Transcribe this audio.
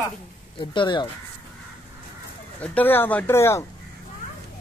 8:30 ஆகும். 8:30 ஆகும். 8:30 ஆகும்.